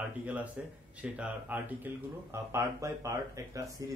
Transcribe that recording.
Article আছে সেটার আর্টিকেলগুলো part by part একটা সিরিজ।